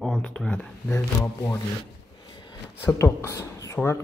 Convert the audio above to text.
6 turadi. D javob o'rinli. S9. So'roq.